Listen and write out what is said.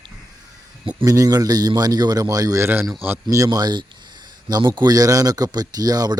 മുഅ്മിനീങ്ങളുടെ ഈമാനികപരമായി ഉയരാനും ആത്മീയമായി നമുക്ക് ഉയരാനൊക്കെ പറ്റിയ അവിടെ.